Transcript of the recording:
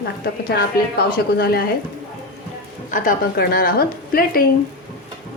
लागता पण छान आपले पाव शेकून झाले आहेत. आता आपण करणार आहोत प्लेटिंग.